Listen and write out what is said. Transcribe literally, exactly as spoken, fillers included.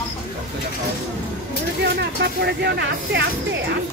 পড়ে যেও না আব্বা, পড়ে যেও না, আস্তে আস্তে।